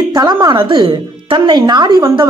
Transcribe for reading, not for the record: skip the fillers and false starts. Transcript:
இத்தலமானது தன்னை நாடி வந்த.